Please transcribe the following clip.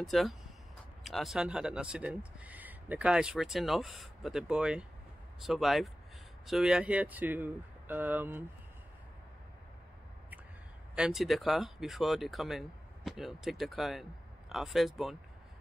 Our son had an accident. The car is written off, but the boy survived. So we are here to empty the car before they come and take the car and our firstborn.